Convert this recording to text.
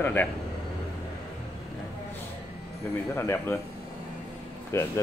Rất là đẹp. Đấy. Gương này rất là đẹp luôn. Cửa.